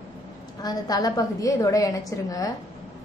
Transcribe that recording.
அந்த தலைப்பகுதியை இதோட இணைச்சிருங்க.